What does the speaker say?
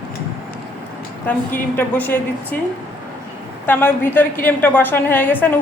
তো আমি ক্রিমটা বসিয়ে দিচ্ছি। তো আমার ভিতরে ক্রিমটা বসানো হয়ে গেছে।